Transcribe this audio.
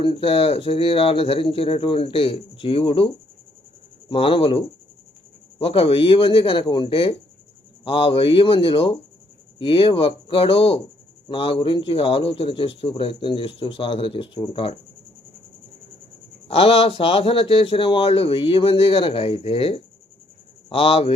శరీరాన్ని ధరించినటువంటి జీవుడు మానవులు ఒక 1000 మంది కనుక ఉంటే ఆ 1000 మందిలో ఏ ఒక్కడో నా గురించి ఆలోచన చేస్తూ ప్రయత్నం చేస్తూ సాధన చేస్తూ ఉంటాడు. అలా సాధన చేసిన వాళ్ళు 1000 మంది కనుక అయితే ఆ